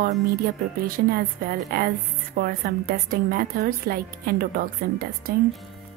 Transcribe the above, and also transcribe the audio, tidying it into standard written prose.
For media preparation as well as for some testing methods like endotoxin testing.